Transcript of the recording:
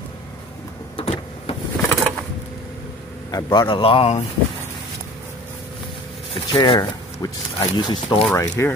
I brought along the chair, which I usually store right here.